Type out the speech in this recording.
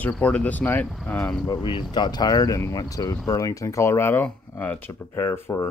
Reported this night, but we got tired and went to Burlington, Colorado to prepare for